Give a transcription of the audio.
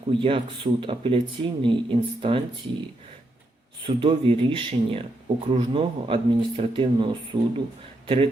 Як суд апеляційної інстанції судові рішення Окружного адміністративного суду.